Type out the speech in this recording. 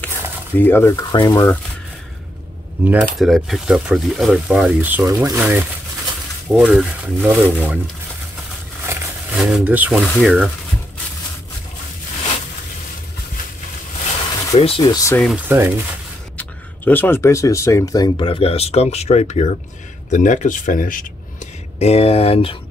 The other Kramer neck that I picked up for the other body. So I went and I ordered another one. And this one here is basically the same thing. So this one's basically the same thing, but I've got a skunk stripe here. The neck is finished. And